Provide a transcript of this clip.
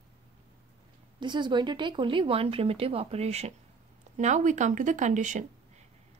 This is going to take only one primitive operation. Now we come to the condition.